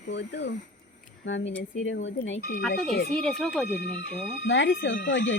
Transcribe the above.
ಹೋದು ಮಾಮಿನ ಸೀರೆ ಹೋದು ನೈಟಿ. ಅತ್ತದೆ ಸೀರೆ ಸೋಕೋದಿಲ್ಲ ನಂಗೆ. ಬಾರಿ ಸೋಕೋಜು.